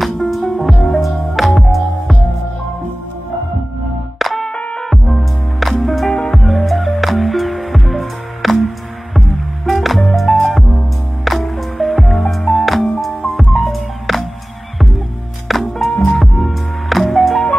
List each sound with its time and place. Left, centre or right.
0.0 s music: centre
1.0 s music: centre
4.2 s music: centre
15.4 s music: centre
15.9 s music: centre
16.2 s music: centre